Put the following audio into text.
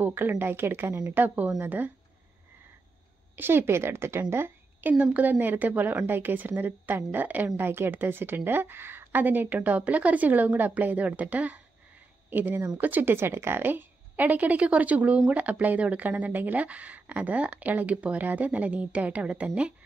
പൂക്കൾ ഉണ്ടാക്കിയെടുക്കാനാണ് കേട്ടോ പോകുന്നത്. ഷേപ്പ് ചെയ്തെടുത്തിട്ടുണ്ട്. ഇനി നമുക്കിത് നേരത്തെ പോലെ ഉണ്ടാക്കി വെച്ചിരുന്നൊരു തണ്ട് ഉണ്ടാക്കി എടുത്ത് വെച്ചിട്ടുണ്ട്. അതിന്റെ ഏറ്റവും ടോപ്പിൽ കുറച്ച് ഗ്ലൂവും കൂടെ അപ്ലൈ ചെയ്ത് കൊടുത്തിട്ട് ഇതിനെ നമുക്ക് ചുറ്റിച്ചെടുക്കാവേ. ഇടയ്ക്കിടയ്ക്ക് കുറച്ച് ഗ്ലൂവും കൂടെ അപ്ലൈ ചെയ്ത് കൊടുക്കുകയാണെന്നുണ്ടെങ്കിൽ അത് ഇളകി പോരാതെ നല്ല നീറ്റായിട്ട് അവിടെ തന്നെ.